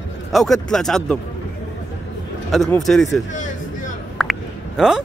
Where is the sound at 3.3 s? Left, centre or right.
Left.